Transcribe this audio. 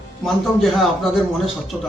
মানতাম যে হ্যাঁ, আপনাদের মনে স্বচ্ছতা।